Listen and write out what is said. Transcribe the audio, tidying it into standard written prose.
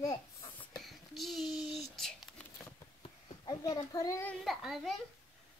This. I'm gonna put it in the oven.